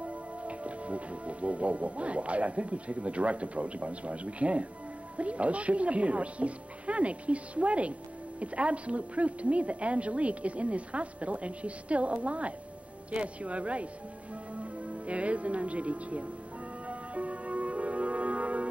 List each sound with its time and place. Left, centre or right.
0.0 s speech: right
16.8 s music: right